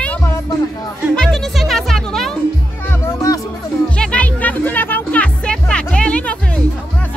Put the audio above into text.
Mas tu não é casado, não? Ah, não, mas assumido não. Chegar em casa e tu levar um cacete daquele, hein, meu filho?